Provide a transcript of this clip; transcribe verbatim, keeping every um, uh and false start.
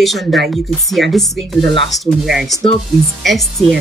That you could see, and this is going to be the last one where I stop, is S T M.